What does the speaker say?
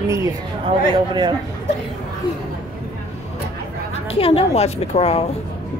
Knees all the way over there. Ken, don't watch me crawl.